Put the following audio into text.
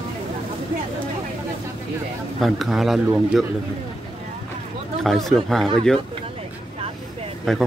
ร้านค้าร้านรวงเยอะเลยครับ ขายเสื้อผ้าก็เยอะ ขายของ